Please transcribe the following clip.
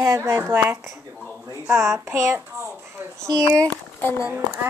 I have my black pants here, and then I